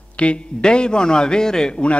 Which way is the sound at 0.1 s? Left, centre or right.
Left.